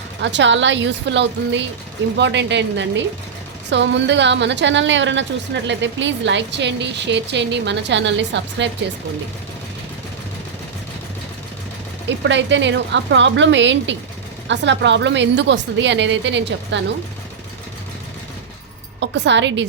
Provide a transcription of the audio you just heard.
చాలా యూస్ఫుల్ అవుతుంది, ఇంపార్టెంట్ అయిందండి. సో ముందుగా మన ఛానల్ని ఎవరైనా చూస్తున్నట్లయితే ప్లీజ్ లైక్ చేయండి, షేర్ చేయండి, మన ఛానల్ని సబ్స్క్రైబ్ చేసుకోండి. ఇప్పుడైతే నేను ఆ ప్రాబ్లం ఏంటి, అసలు ఆ ప్రాబ్లం ఎందుకు వస్తుంది అనేది అయితే నేను చెప్తాను. ఒక్కసారి.